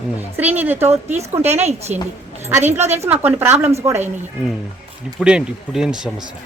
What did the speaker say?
శ్రీనిధితో తీసుకుంటేనే ఇచ్చింది. అది ఇంట్లో తెలిసి మాకు కొన్ని ప్రాబ్లమ్స్ కూడా అయినాయి. ఇప్పుడేంటి సమస్య?